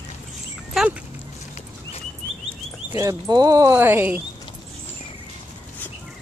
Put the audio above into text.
Come. Good boy.